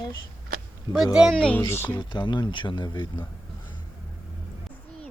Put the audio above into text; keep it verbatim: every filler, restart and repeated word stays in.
Буде Да, дуже нижче. Круто, ну нічого не видно.